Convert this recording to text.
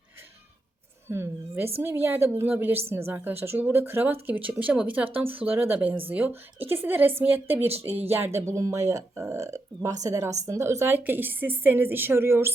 Resmi bir yerde bulunabilirsiniz arkadaşlar. Çünkü burada kravat gibi çıkmış ama bir taraftan fulara da benziyor. İkisi de resmiyette bir yerde bulunmayı bahseder aslında. Özellikle işsizseniz, iş arıyorsanız.